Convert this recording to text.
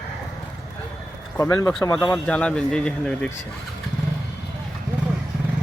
Comment বক্সে মতামত জানাবেন যে যেখান থেকে দেখছেন।